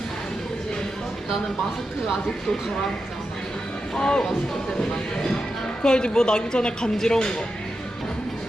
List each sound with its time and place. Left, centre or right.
3.9 s speech: left